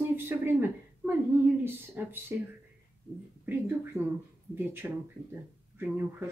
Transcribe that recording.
Все время молились о всех. Приду к ним вечером, когда уже не ухожу.